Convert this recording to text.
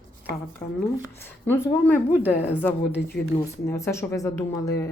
Так, ну з вами буде заводить відносини. Оце, що ви задумали.